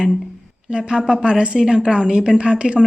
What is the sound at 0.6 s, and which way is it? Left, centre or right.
Speech, right.